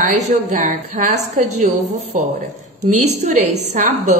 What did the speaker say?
Vai jogar casca de ovo fora. Misturei sabão.